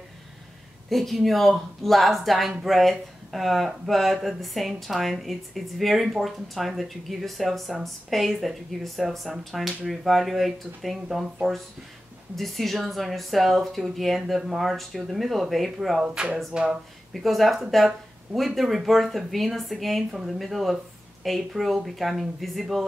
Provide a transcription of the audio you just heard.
Taking your last dying breath, but at the same time, it's very important time that you give yourself some space, that you give yourself some time to reevaluate, to think. Don't force decisions on yourself till the end of March, till the middle of April, I would say as well, because after that, with the rebirth of Venus again from the middle of April becoming visible.